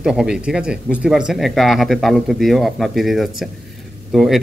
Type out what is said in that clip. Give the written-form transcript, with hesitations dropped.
তো হবেই, ঠিক আছে? বুঝতে পারছেন, একটা হাতে তালুতে দিয়েও আপনার পেরিয়ে যাচ্ছে। তো।